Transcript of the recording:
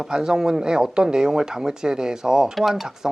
반성문에 어떤 내용을 담을지에 대해서 초안 작성.